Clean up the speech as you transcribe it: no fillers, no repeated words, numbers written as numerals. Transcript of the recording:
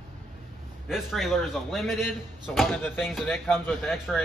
This trailer is a limited, so one of the things that it comes with extra